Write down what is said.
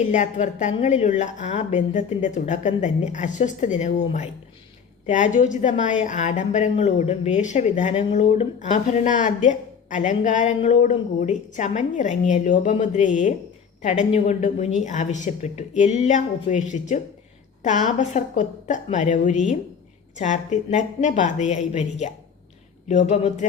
ഇല്ലാത്തവർ തങ്ങളിലുള്ള ആ ബന്ധത്തിന്റെ തുടക്കം തന്നെ അസ്വസ്ഥജനകവുമായി. രാജോചിതമായ ആഡംബരങ്ങളോടും വേഷവിധാനങ്ങളോടും ആഭരണാദ്യ അലങ്കാരങ്ങളോടും കൂടി ചമഞ്ഞിറങ്ങിയ ലോപമുദ്രയെ തടഞ്ഞുകൊണ്ട് മുനി ആവശ്യപ്പെട്ടു, എല്ലാം ഉപേക്ഷിച്ചു താപസർക്കൊത്ത മരവുരിയും ചാർത്തി നഗ്നപാതയായി വരിക. ലോപമുദ്ര.